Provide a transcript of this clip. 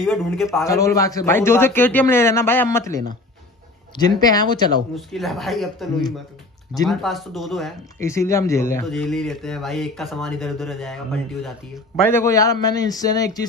ढूंढ के पागल करोल बाग से भाई जो जो KTM ले लेना भाई, अब मत लेना, जिन पे है वो चलाओ। मुश्किल है भाई, अब तो लो ही मत। हमारे पास तो दो दो है, इसीलिए हम झेल रहे हैं। तो झेल ही लेते हैं भाई, एक का सामान इधर उधर हो जाएगा, पलटी हो जाती है। भाई देखो यार, मैंने इससे ना एक चीज।